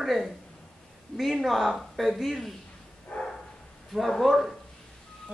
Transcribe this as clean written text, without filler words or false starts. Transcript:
Vino a pedir favor.